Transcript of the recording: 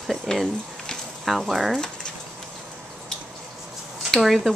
Put in our story of the